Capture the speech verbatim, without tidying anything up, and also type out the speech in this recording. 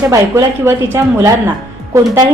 बायकोला किंवा तिच्या मुलांना कोणताही.